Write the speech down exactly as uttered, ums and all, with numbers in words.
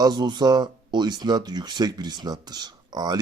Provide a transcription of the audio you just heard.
Az olsa o isnat yüksek bir isnattır. Ali.